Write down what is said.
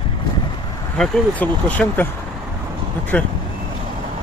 Готовится Лукашенко к